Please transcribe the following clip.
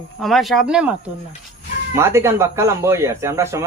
আমার সামনে মাতো না। মাত ইখান বাক্কা লম্বা অইয়া আছে, আমরার সময়।